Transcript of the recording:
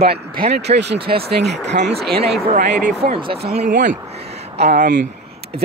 But penetration testing comes in a variety of forms. That's only one.